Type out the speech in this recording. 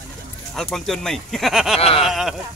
Alpam chon mai.